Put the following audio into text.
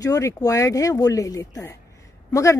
जो रिक्वायर्ड है वो ले लेता है, मगर।